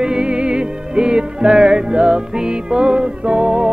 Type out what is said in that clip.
It stirred the people so.